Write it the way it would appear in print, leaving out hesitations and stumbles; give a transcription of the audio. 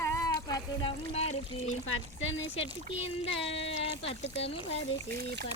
పతుడం బరిసి. పచ్చని చెట్టు కింద పతుకము పరిసి.